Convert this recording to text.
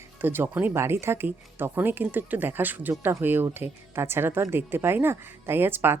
তো যখনই বাড়ি থাকি তখনই কিন্তু একটু দেখার সুযোগটা হয়ে ওঠে, তাছাড়া তো আর দেখতে পাই না। তাই আজ 5